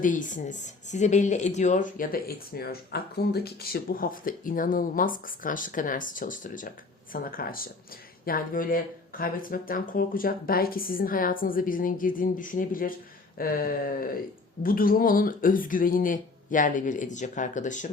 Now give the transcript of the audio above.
Değilsiniz. Size belli ediyor ya da etmiyor. Aklındaki kişi bu hafta inanılmaz kıskançlık enerjisi çalıştıracak sana karşı. Yani böyle kaybetmekten korkacak. Belki sizin hayatınıza birinin girdiğini düşünebilir. Bu durum onun özgüvenini yerle bir edecek arkadaşım.